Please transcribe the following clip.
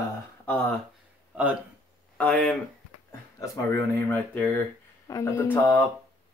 I am, that's my real name right there at the top.